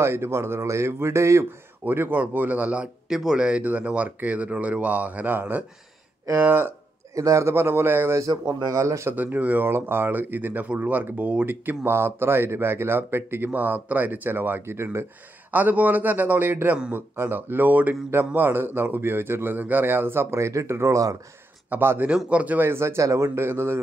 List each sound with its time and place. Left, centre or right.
0.0 s speech: right
1.9 s speech: right
7.2 s speech: right
8.3 s a man's voice: right
8.8 s speech: right
9.1 s speech: right
15.5 s speech: right
21.6 s speech: right
22.0 s speech: centre
22.6 s speech: right